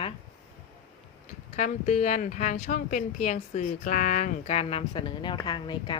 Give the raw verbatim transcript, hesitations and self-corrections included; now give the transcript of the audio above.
คำเตือนทางช่องเป็นเพียงสื่อกลางการนำเสนอแนวทางในการ